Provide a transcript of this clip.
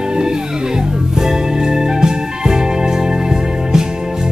(no speech)